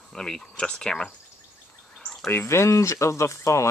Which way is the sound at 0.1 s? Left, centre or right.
Centre.